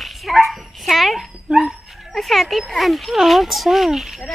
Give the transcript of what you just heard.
Sir? Sa titan. Oh, sa.